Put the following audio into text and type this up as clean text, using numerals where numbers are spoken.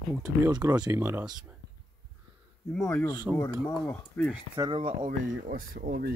U tebi još grožđe ima rasme. Ima još gore malo, vidiš crva, ovi.